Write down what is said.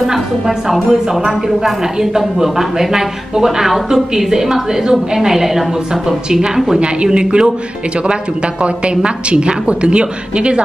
Nặng xung quanh 60 65 kg là yên tâm vừa vặn với em này. Một con áo cực kỳ dễ mặc dễ dùng. Em này lại là một sản phẩm chính hãng của nhà Uniqlo, để cho các bác chúng ta coi tem mác chính hãng của thương hiệu. Những cái dòng